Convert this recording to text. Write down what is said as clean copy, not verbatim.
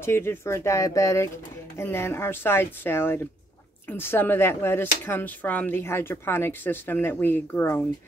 For a diabetic, and then our side salad. And some of that lettuce comes from the hydroponic system that we had grown.